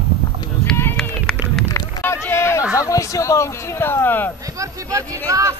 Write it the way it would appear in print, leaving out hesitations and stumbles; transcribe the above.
Zavolej si ho balón, chci hrát.